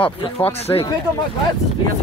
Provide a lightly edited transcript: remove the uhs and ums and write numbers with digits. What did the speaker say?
Up, for fuck's sake. Pick up my glasses.